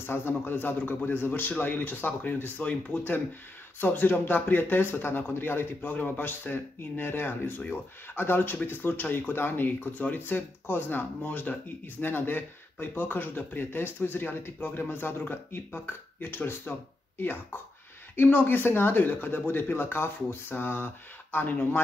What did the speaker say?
Saznamo kada Zadruga bude završila ili će svako krenuti svojim putem, s obzirom da prijateljstva ta nakon reality programa baš se i ne realizuju. A da li će biti slučaj i kod Ane i kod Zorice, ko zna, možda i iznenade, pa i pokažu da prijateljstvo iz reality programa Zadruga ipak je čvrsto i jako. I mnogi se nadaju da kada bude pila kafu sa Aninom